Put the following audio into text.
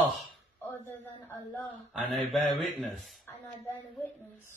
Other than Allah. And I bear witness. And I bear witness.